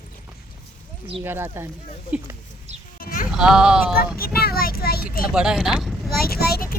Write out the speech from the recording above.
निघालो आता आम्ही. हा. कितना व्हाइट व्हाइट. कितना बडा है ना? White white.